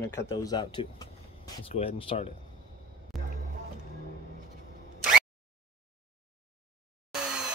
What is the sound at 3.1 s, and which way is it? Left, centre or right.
Music, centre.